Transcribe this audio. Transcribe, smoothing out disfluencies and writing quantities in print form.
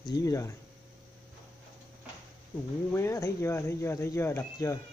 Dí bây giờ này. Ú mé, thấy chưa, thấy chưa, thấy chưa, đập chưa?